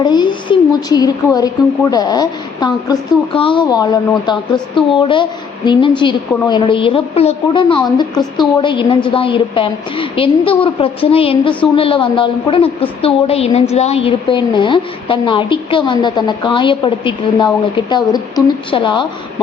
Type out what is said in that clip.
கடைசி மூச்சு இருக்க வரைக்கும் கூட தான் கிறிஸ்துவுக்காக வாழணும், தான் கிறிஸ்துவோட இணைஞ்சு இருக்கணும், என்னோடய இறப்பில் கூட நான் வந்து கிறிஸ்துவோட இணைஞ்சு தான் இருப்பேன், எந்த ஒரு பிரச்சனை எந்த சூழ்நிலை வந்தாலும் கூட நான் கிறிஸ்துவோட இணைஞ்சு தான் இருப்பேன்னு தன்னை அடிக்க வந்த, தன்னை காயப்படுத்திட்டு இருந்த அவங்க கிட்ட அவர் துணிச்சலாக.